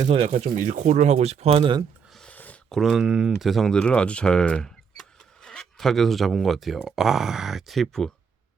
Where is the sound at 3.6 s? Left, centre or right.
Centre.